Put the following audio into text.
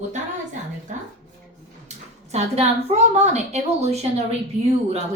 따라하지 않을까? 자, 그 다음 from an evolutionary view라고.